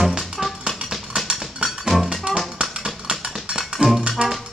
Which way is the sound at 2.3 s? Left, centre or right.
Right.